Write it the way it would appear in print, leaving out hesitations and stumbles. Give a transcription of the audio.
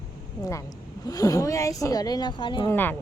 นั่น โอ้ยายเสือด้วยนะคะเนี่ย นั่น